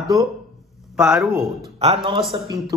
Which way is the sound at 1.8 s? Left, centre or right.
Right.